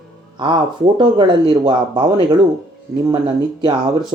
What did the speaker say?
ಆ ಫೋಟೋಗಳಲ್ಲಿರುವ ಭಾವನೆಗಳು ನಿಮ್ಮನ್ನು ನಿತ್ಯ ಆವರಿಸುತ್ತವೆ.